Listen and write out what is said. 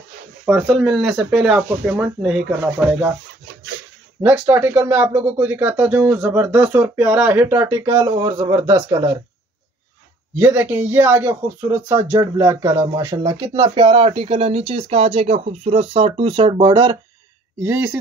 Parcel मिलने से पहले आपको पेमेंट नहीं करना पड़ेगा। नेक्स्ट आर्टिकल मैं आप लोगों को दिखाता जाऊँ, ज़बरदस्त और प्यारा हिट आर्टिकल और ज़बरदस्त कलर। ये देखें, ये आ गया खूबसूरत सा jet black colour, माशाल्लाह कितना प्यारा आर्टिकल है। नीचे इसका आ जाएगा खूबसूरत सा to side border. ये इसी।